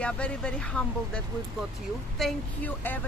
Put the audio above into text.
We are very, very humble that we've got you. Thank you ever.